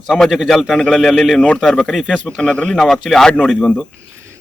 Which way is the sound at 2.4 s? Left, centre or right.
Left.